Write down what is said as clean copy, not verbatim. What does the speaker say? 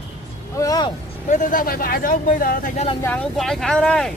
Ông hiểu không? Bây giờ tôi ra bậy bạ cho ông, bây giờ thành ra lằng nhằng, ông gọi anh Khá ra đây.